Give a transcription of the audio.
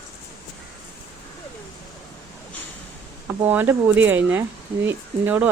അപ്പോൾ ഓന്റെ പൂതി കഴിഞ്ഞേ ഇനി എന്നോട്.